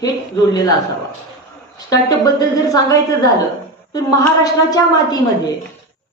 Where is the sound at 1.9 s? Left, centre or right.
Centre.